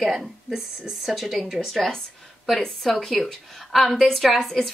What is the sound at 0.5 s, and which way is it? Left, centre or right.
Speech, centre.